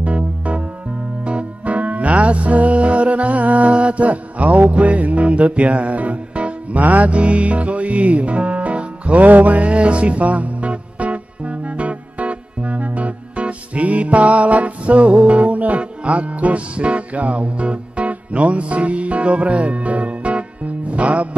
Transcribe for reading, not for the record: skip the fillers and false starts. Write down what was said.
Una serenata a quinto piano, ma dico io come si fa? Sti palazzone a così cauto non si dovrebbero.